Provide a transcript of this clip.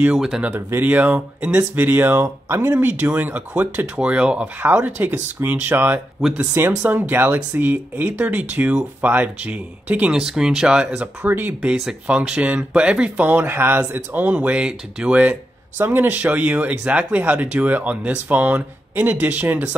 You with another video. In this video, I'm going to be doing a quick tutorial of how to take a screenshot with the Samsung Galaxy A32 5G. Taking a screenshot is a pretty basic function, but every phone has its own way to do it. So I'm going to show you exactly how to do it on this phone, in addition to some